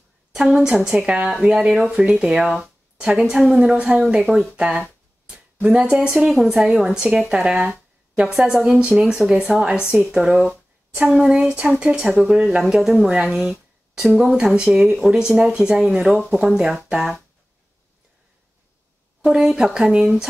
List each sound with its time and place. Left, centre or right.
0.3 s a woman's voice: centre
2.6 s a sound: right
3.3 s speech: centre
5.2 s a sound: centre
6.1 s speech: centre
19.2 s speech: centre